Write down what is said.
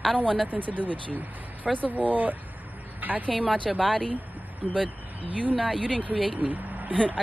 I don't want nothing to do with you. First of all, I came out your body, but you didn't create me. I